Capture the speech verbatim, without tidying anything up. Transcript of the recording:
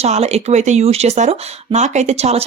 చాలా ఎక్కువైతే యూజ్ చేశారు. నాకైతే చాలా.